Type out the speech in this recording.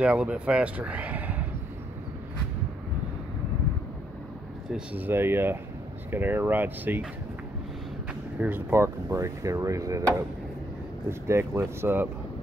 Out a little bit faster. This is a it's got an air ride seat. Here's the parking brake. Gotta raise that up. This deck lifts up.